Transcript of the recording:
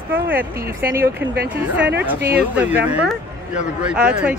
At the San Diego Convention Center. Today is November You have a great day.